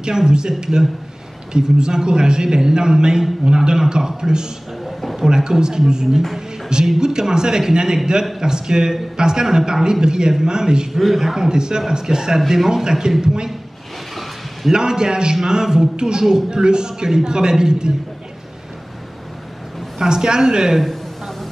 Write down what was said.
Quand vous êtes là, puis vous nous encouragez, ben, le lendemain, on en donne encore plus pour la cause qui nous unit. J'ai le goût de commencer avec une anecdote parce que Pascal en a parlé brièvement, mais je veux raconter ça parce que ça démontre à quel point l'engagement vaut toujours plus que les probabilités. Pascal,